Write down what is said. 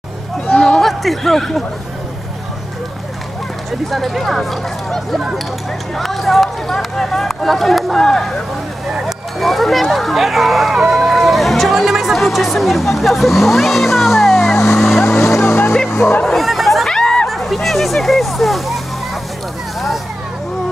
No, ty vogo. Edita neběhá, no. Ona to nemá. Ona to nemá. Čo, oni nemají zapnout časomíru? Já se bojím, ale. Ty vole, nemají zapnout, to je v piči. Ježíši Kriste.